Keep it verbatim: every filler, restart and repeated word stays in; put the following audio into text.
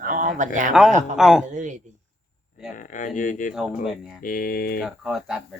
อ๋อบัดยาม เอาเอา เลยดิ แบบ เออยืนยืน ธงแบบเนี้ย เอ ก็ข้อตัดแบบ